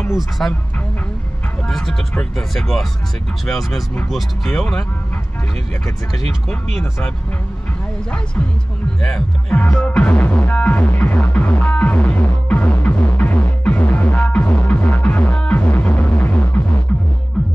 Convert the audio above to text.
Música, sabe? Uhum. É por isso que eu tô te perguntando se você gosta. Se você tiver os mesmos gostos que eu, né? Quer dizer que a gente combina, sabe? Uhum. Ah, eu já acho que a gente combina. É, eu também acho.